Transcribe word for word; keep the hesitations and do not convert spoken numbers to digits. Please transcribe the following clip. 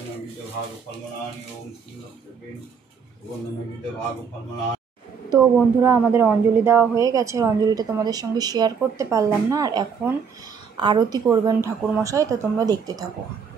তো বন্ধুরা, আমাদের অঞ্জলি দেওয়া হয়ে গেছে। অঞ্জলিটা তোমাদের সঙ্গে শেয়ার করতে পারলাম না। আর এখন আরতি করবেন ঠাকুরমশাই, তো তোমরা দেখতে থাকো।